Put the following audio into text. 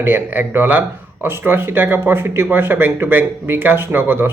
$1 88 টাকা 65 পয়সা, bank to bank bKash, Nagad.